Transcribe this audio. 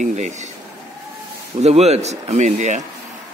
English. The words, I mean, yeah.